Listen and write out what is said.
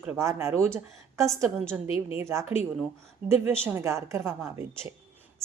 શુક્રવારના રોજ કષ્ટભંજન દેવની રાખડીઓનો દિવ્ય શણગાર કરવામાં આવે છે.